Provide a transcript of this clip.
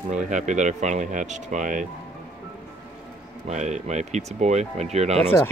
I'm really happy that I finally hatched my pizza boy, my Giordano's.